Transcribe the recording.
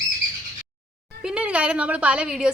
പിന്നെ ഒരു കാര്യം, നമ്മൾ പല വീഡിയോസ്.